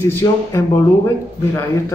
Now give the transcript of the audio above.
Incisión en volumen, mira, ahí está.